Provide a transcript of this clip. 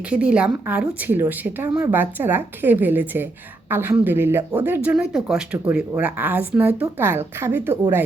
রেখে দিলাম, আরও ছিল, সেটা আমার বাচ্চারা খেয়ে ফেলেছে। আলহামদুলিল্লাহ, ওদের জন্যই তো কষ্ট করি, ওরা আজ নয়তো কাল খাবে তো ওরাই।